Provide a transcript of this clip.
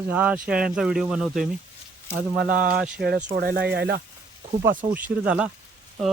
हा शेळ्यांचा व्हिडिओ बनवतोय मी. आज मला शेळ्या सोडायला यायला खूप असा उशीर झाला.